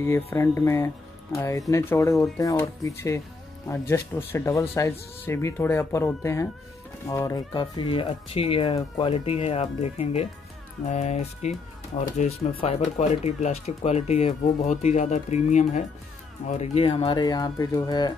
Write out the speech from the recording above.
ये फ्रंट में इतने चौड़े होते हैं और पीछे जस्ट उससे डबल साइज से भी थोड़े अपर होते हैं और काफ़ी अच्छी क्वालिटी है, आप देखेंगे इसकी। और जो इसमें fibre quality, plastic quality है वो बहुत ही ज़्यादा प्रीमियम है। और ये हमारे यहाँ पे जो है।